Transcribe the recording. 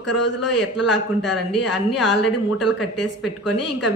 ఒక రోజులో ఎట్లా లాక్కుంటారండి, అన్నీ ఆల్రెడీ మూటలు కట్టేసి పెట్టుకొని ఇంకా.